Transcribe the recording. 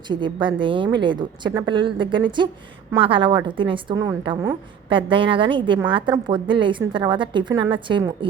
ఇది ఇబ్బంది ఏమీ లేదు. చిన్నపిల్లల దగ్గర నుంచి మాకు అలవాటు, తినేస్తూనే ఉంటాము. పెద్ద అయినా కానీ ఇది మాత్రం పొద్దున్న లేచిన తర్వాత టిఫిన్ అన్న చేయము.